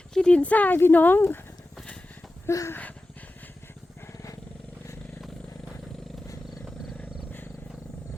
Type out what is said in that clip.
ขี้ดินทรายพี่น้อง